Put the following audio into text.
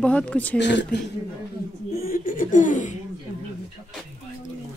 बहुत कुछ है यहाँ पे।